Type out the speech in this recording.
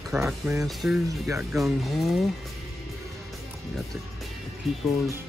Croc Masters, we got Gung Ho. We got the Akiko's.